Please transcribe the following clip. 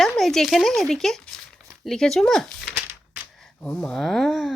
এই যে এখানে এদিকে লিখেছো মা? ও মা।